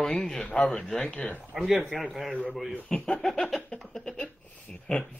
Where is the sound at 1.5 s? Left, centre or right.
Centre.